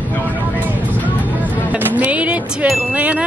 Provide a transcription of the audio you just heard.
I made it to Atlanta.